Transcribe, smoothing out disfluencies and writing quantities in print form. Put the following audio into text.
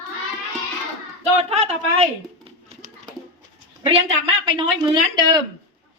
โจทย์ข้อต่อไป เรียงจากมากไปน้อยเหมือนเดิม